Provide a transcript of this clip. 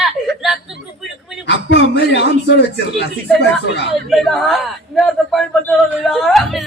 ரத்தம் குப்பிடு குப்பிடு. அப்பா மாதிரி ஆம்சோட வச்சிடலாம், சிக்ஸ் பேக்ஸோட. நேரத்தை பயன்படுத்தலாம்.